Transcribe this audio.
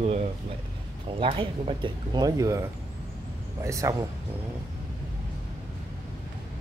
Vừa phần lái của bác chị cũng mới vừa vẽ xong rồi.